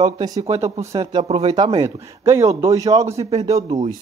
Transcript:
Tem 50% de aproveitamento. Ganhou 2 jogos e perdeu 2.